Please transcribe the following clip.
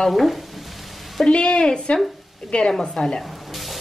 ഒരു ലേശം ഗരം മസാല.